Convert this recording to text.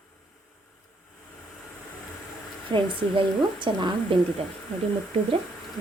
Friends, ಈಗ ಇವು ಚೆನ್ನಾಗಿ ಬೆಂದಿದ್ದಾವೆ ನೋಡಿ, ಮುಟ್ಟಿದ್ರೆ.